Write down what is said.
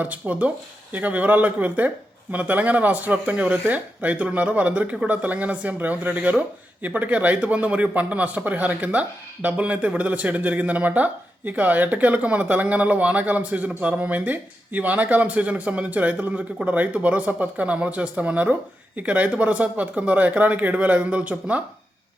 మర్చిపోద్దు. ఇక వివరాల్లోకి వెళ్తే మన తెలంగాణ రాష్ట్ర వ్యాప్తంగా ఎవరైతే రైతులు ఉన్నారో వారందరికీ కూడా తెలంగాణ సీఎం రేవంత్ రెడ్డి గారు ఇప్పటికే రైతు బంధు మరియు పంట నష్టపరిహారం కింద డబ్బులను అయితే విడుదల చేయడం జరిగిందనమాట. ఇక ఎట్టకేలకు మన తెలంగాణలో వానాకాలం సీజన్ ప్రారంభమైంది. ఈ వానాకాలం సీజన్కి సంబంధించి రైతులందరికీ కూడా రైతు భరోసా పథకాన్ని అమలు చేస్తామన్నారు. ఇక రైతు భరోసా పథకం ద్వారా ఎకరానికి 7,500 చొప్పున.